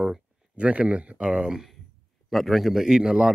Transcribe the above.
Drinking, not drinking, but eating a lot.